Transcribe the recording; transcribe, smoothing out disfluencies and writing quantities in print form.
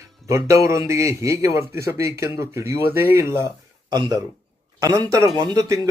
ದೊಡ್ಡವರೊಂದಿಗೆ ಹೇಗೆ ವರ್ತಿಸಬೇಕೆಂದು ತಿಳಿಯುವುದೇ ಇಲ್ಲ ಅಂದರು. ಅನಂತರ ಒಂದು ತಿಂಗಳು.